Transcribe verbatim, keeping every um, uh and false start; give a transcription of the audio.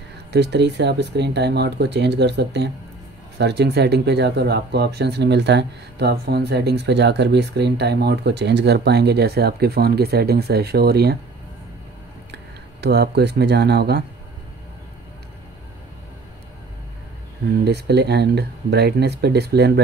तो इस तरीके से आप screen time out को चेंज कर सकते हैं। सर्चिंग सेटिंग पे जाकर आपको ऑप्शंस नहीं मिलता है तो आप फ़ोन सेटिंग्स पे जाकर भी screen time out को चेंज कर पाएंगे। जैसे आपके फ़ोन की सेटिंग्स शो हो रही हैं तो आपको इसमें जाना होगा display and brightness पे, डिस्प्ले एंड।